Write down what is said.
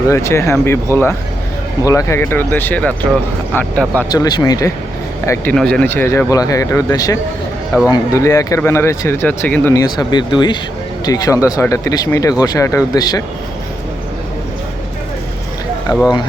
রয়েছে হ্যাম্বি ভোলা, ভোলা খেয়াঘাটের উদ্দেশ্যে রাত্র 8টা 45 মিনিটে একটি নৌযানি ছেড়ে যায় ভোলা খেয়াঘাটের উদ্দেশ্যে। এবং দুলিয়া একের ব্যানারে ছেড়ে যাচ্ছে কিন্তু নিউ সাব্বির 2 ঠিক সন্ধ্যা 6টা 30 মিনিটে ঘোষাঘাটের উদ্দেশ্যে। এবং